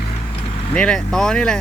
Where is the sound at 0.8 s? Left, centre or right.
Centre.